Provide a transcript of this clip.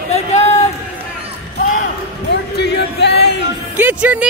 Megan! Work to your base! Get your knee.